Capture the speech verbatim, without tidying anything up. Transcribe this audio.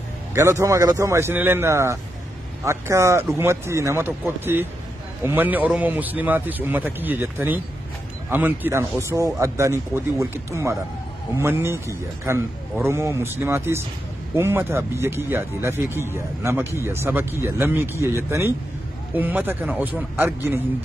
Galatooma, galatooma. Isinilleen akka dhugumatti nama tokkotti ummanni Oromoo Muslimaatis ummata kiyya jettanii amantiidhaan osoo addaan hin qoodiin walqixxummaadhaan ummanni kiyya kan Oromoo Muslimaatis ummata biyya kiyyaati, lafee kiyya, nama kiyya, saba kiyya, lammii kiyya jettanii ummata kana osoon argine hin.